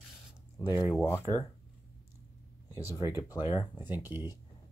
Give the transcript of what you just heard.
Larry Walker. He was a very good player. I think he